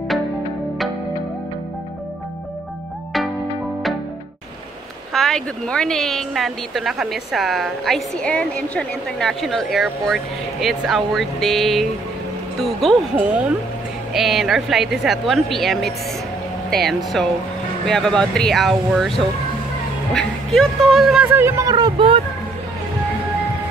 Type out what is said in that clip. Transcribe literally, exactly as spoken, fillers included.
Hi, good morning! Nandito na kami sa I C N, Incheon International Airport. It's our day to go home and our flight is at one p m It's ten, so we have about three hours. So, cute to! Sumasaw yung mga robot!